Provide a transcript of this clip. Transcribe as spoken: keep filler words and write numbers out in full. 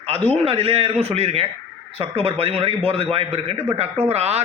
அதுவும் நான் நிலையாயிருக்கும் சொல்லியிருக்கேன். ஸோ அக்டோபர் பதிமூணு வரைக்கும் போகிறதுக்கு வாய்ப்பு இருக்குன்ட்டு. பட் அக்டோபர் ஆறு.